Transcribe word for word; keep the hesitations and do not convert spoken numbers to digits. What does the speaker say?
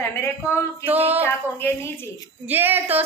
मेरे को कि तो ठीक ठाक होंगे नहीं जी। ये तो।